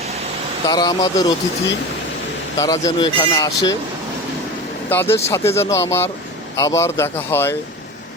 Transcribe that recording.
তারা আমাদের অতিথি, তারা যেন এখানে আসে, তাদের সাথে যেন আমার আবার দেখা হয়।